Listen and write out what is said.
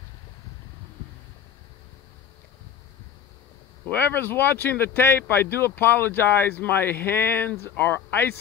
Whoever's watching the tape, I do apologize. My hands are ice.